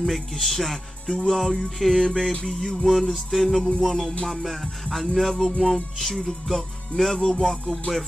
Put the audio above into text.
Make it shine. Do all you can, baby. You understand, number one on my mind. I never want you to go, never walk away.